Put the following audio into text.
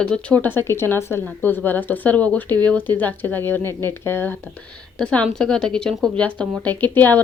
जो छोटासा किचन असेल ना तोच बरा असतो. सर्व गोष्टी व्यवस्थित जागच्या जागेवर नीटनेटक्या राहतात. तसं आमचं घर तर किचन खूप जास्त मोठं आहे. किती.